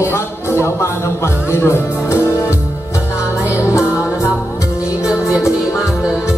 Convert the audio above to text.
ครับเดี๋ยวมาทางฝั่งนี้ด้วย ตาไลท์แอนด์ซาวนะครับวันนี้เครื่องเสียงดีมากเลย